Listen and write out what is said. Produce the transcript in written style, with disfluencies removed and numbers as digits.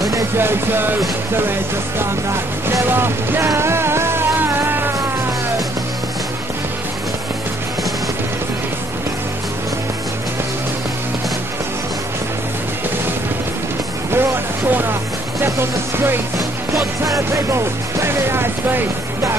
We need you to end the scum that kill you. War in the corner, death on the street, God tell people, baby I speak. No.